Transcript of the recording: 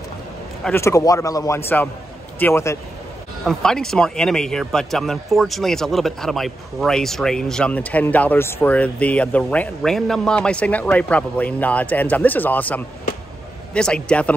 I just took a watermelon one, so deal with it. I'm finding some more anime here, but unfortunately it's a little bit out of my price range. The $10 for the Ranma, am I saying that right? Probably not. And this is awesome. This I definitely